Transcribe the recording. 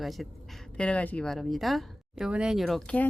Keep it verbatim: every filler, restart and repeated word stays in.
데려가시기 바랍니다. 이번엔 이렇게.